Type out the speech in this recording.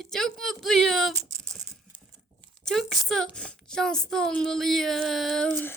Çok mutluyum. Çok kısa şanslı olmalıyım.